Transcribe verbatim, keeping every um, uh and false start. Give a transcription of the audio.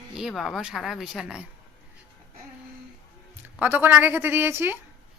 এ বাবা, সারা বিছানায়। কতক্ষণ আগে খেতে দিয়েছি?